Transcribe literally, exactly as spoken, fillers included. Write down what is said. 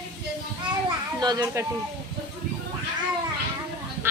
নজর কাটি।